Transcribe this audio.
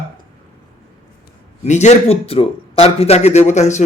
নিজের পুত্র তার পিতাকে দেবতা হিসেবে।